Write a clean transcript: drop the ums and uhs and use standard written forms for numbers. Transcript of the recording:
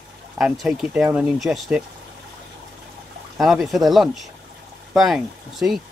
and take it down and ingest it and have it for their lunch. Bang! See?